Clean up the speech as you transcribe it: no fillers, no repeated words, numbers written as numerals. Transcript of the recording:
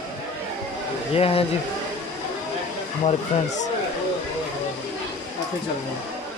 ये हैं जी हमारे फ्रेंड्स, आते चल रहे हैं।